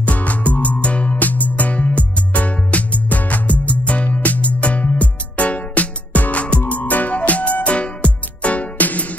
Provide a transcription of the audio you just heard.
(no speech)